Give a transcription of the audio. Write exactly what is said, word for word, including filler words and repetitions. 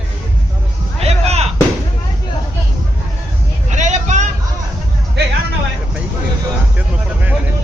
అయ్యప్ప, అరే అయ్యప్ప, ఏ యాడున్నావా?